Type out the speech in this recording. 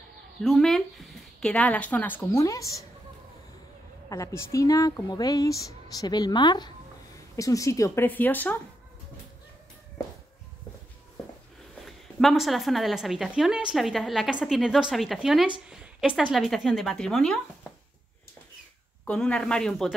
Lumen, que da a las zonas comunes, a la piscina, como veis, se ve el mar. Es un sitio precioso. Vamos a la zona de las habitaciones. La casa tiene dos habitaciones. Esta es la habitación de matrimonio, con un armario empotrado.